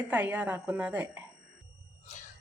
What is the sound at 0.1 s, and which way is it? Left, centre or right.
A woman's voice, centre.